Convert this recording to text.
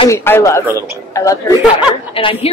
I mean, I love Harry Potter, and I'm here.